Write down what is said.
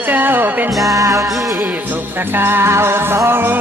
เจ้าเป็นดาวที่สุกสกาวส่อง